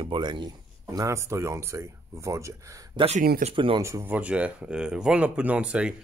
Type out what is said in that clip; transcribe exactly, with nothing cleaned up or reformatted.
Boleni na stojącej wodzie. Da się nimi też płynąć w wodzie wolno płynącej.